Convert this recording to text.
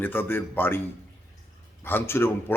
নেতাদের বাড়ি ভাঙচুর এবং।